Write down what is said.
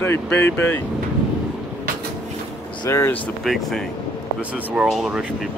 Baby. There is the big thing. This is where all the rich people